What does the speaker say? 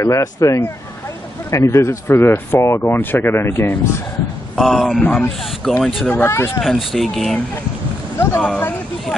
Last thing, any visits for the fall, going to check out any games? I'm going to the Rutgers Penn State game.